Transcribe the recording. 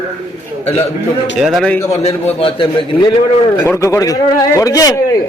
അല്ല, വിട്ടു. ഏതാണ്? പറഞ്ഞതിന്. കൊടുക്ക് കൊടുക്ക് കൊടുക്കേ.